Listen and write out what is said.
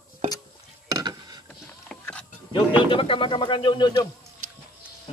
Jom, jom, jom makan, makan, makan, jom, jom, jom.